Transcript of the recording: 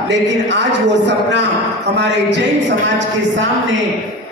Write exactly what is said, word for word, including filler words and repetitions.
लेकिन आज वो सपना हमारे जैन समाज के सामने।